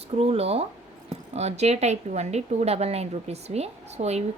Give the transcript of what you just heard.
స్క్రూలో జే type ఇవ్వండి, 299 రూపీస్వి. So ఇవి.